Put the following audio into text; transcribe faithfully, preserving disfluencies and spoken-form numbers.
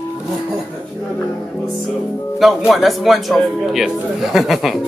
No, one. That's one trophy. Yeah.